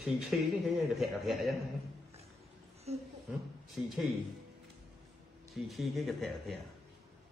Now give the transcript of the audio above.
ឈីឈីនេះគេកធាក់កធាក់អញ្ចឹងឈីឈីឈីឈីគេកធាក់កធាក់។